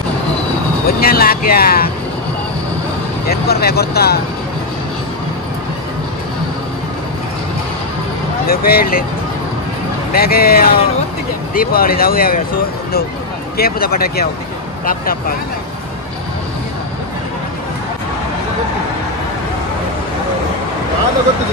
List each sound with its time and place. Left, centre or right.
0.8 s music: left
3.3 s speech: left
8.5 s speech: left
10.1 s speech: left
13.6 s speech: left